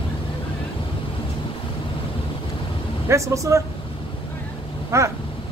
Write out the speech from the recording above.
哎，什么事呢？啊？